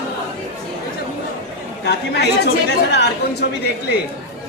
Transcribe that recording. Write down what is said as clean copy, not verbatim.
কাকিমা, এই ছবিটা ছাড়া আর কোন ছবি দেখলে?